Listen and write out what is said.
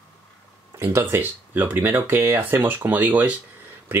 Entonces, lo primero que hacemos, como digo, es